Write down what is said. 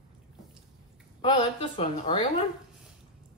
Oh, I like this one, the Oreo one.